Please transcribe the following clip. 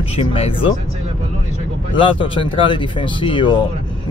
In mezzo, l'altro centrale difensivo.